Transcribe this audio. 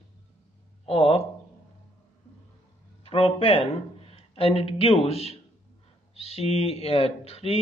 of propane, and it gives CH3